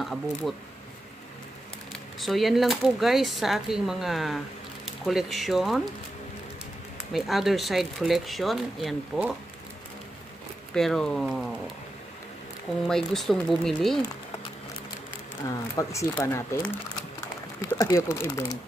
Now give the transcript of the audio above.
Abubot. So, yan lang po guys sa aking mga collection. May other side collection. Yan po. Pero, kung may gustong bumili, pag-isipan natin. Ayokong ibenta.